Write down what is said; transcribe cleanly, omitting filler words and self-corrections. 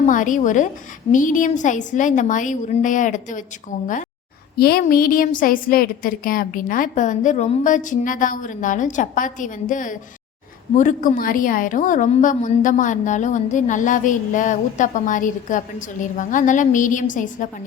மாதிரி ஒரு மீடியம் சைஸில் இந்த மாதிரி உருண்டையாக எடுத்து வச்சுக்கோங்க. ஏன் மீடியம் சைஸில் எடுத்திருக்கேன் அப்படின்னா, இப்போ வந்து ரொம்ப சின்னதாகவும் இருந்தாலும் சப்பாத்தி வந்து முறுக்கு மாதிரி ஆயிரும். ரொம்ப மொந்தமாக இருந்தாலும் வந்து நல்லாவே இல்லை, ஊத்தாப்பம் மாதிரி இருக்குது அப்படின்னு சொல்லிடுவாங்க. அதனால் மீடியம் சைஸில் பண்ணி.